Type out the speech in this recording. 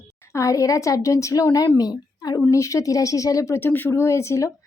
আর এরা চারজন ছিল ওনার মেয়ে। আর 1983 সালে প্রথম শুরু হয়েছিল।